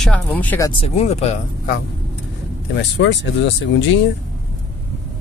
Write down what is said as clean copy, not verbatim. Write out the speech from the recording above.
Vamos chegar de segunda para o carro ter mais força, reduz a segundinha.